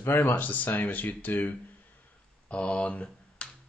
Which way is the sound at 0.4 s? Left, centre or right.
Left.